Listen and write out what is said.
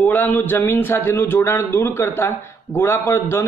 ગોળાનું જમીન સાથેનું જોડાણ દૂર કરતા ગોળા પર ધન.